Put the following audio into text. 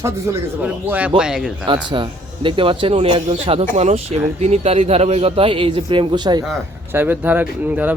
সাথে চলে গেছে বাবা। পায়ে গেছে তারা। আচ্ছা, দেখতে পাচ্ছেন উনি একজন সাধক মানুষ এবং তিনি তারই ধারাবাহিকতায় এই যে প্রেম গোসাই সাহেবের ধারা।